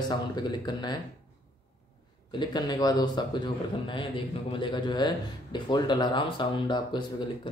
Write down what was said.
Sound पे click करना है। क्लिक करने के बाद दोस्तों आपको जो ऊपर करना है, देखने को मिलेगा जो है default alarm sound, आपको इस पर क्लिक करना।